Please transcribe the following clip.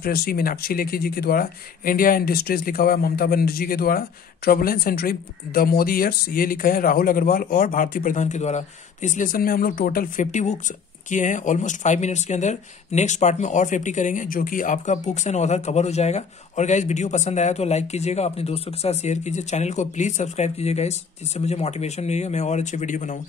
Conspiracy Meenakshi Lekhi जी के द्वारा, India and distress लिखा हुआ है ममता बनर्जी के द्वारा, Turbulence and Triumph the Modi years ये लिखा है राहुल अग्रवाल और भारती प्रधान के द्वारा। तो इस लेसन में हम लोग टोटल 50 बुक्स किए हैं ऑलमोस्ट 5 मिनट्स के अंदर। नेक्स्ट पार्ट में और 50 करेंगे जो कि आपका books and author cover हो जाएगा। और गाइस वीडियो पसंद आया तो लाइक कीजिएगा, अपने दोस्तों के साथ शेयर कीजिए, चैनल को प्लीज सब्सक्राइब कीजिए गाइस, जिससे मुझे मोटिवेशन मिलेगा, मैं और अच्छे वीडियो बनाऊँ।